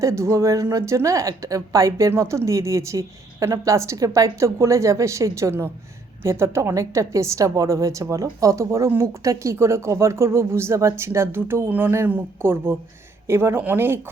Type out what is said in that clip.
ধুয়ো বেরোনোর জন্য একটা পাইপের মতন দিয়ে দিয়েছি, কেন প্লাস্টিকের পাইপ তো গলে যাবে সেই জন্য। ভেতরটা অনেকটা পেস্টটা বড় হয়েছে বলো। অত বড় মুখটা কি করে কভার করব বুঝতে পারছি না, দুটো উনুনের মুখ করব। এবার অনেক।